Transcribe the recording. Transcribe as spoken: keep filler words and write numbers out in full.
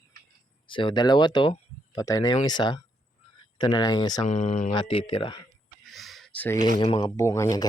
So dalawa to, patay na yung isa. Ito na lang yung isang natitira. So yan yung mga bunga niya, guys.